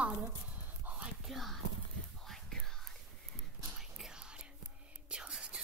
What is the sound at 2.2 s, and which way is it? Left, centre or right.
Whispering, centre.